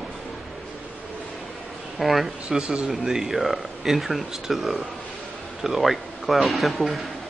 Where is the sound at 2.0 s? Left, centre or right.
Centre.